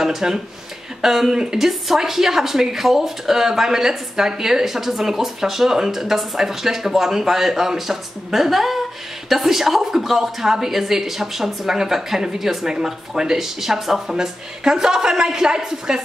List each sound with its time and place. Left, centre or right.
0.0 s a woman's voice: centre
1.3 s speech: centre
1.6 s a woman's voice: centre